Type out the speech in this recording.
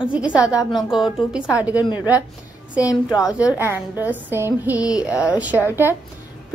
इसी के साथ आप लोगों को to piece article मिल रहा है, same trouser and same he shirt है।